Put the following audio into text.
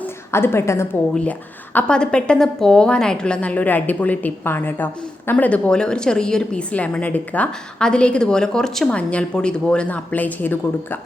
അത് പെട്ടെന്ന് പോവില്ല. അപ്പോൾ അത് പെട്ടെന്ന് പോവാനായിട്ടുള്ള നല്ലൊരു അടിപൊളി ടിപ്പാണ് കേട്ടോ. നമ്മളിതുപോലെ ഒരു ചെറിയൊരു പീസ് ലെമൺ എടുക്കുക, അതിലേക്ക് ഇതുപോലെ കുറച്ച് മഞ്ഞൾപ്പൊടി ഇതുപോലെ ഒന്ന് അപ്ലൈ ചെയ്ത് കൊടുക്കുക.